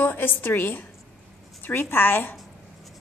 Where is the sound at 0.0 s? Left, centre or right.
Left.